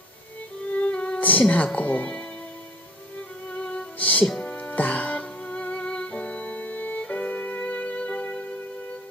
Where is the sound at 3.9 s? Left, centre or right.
Left.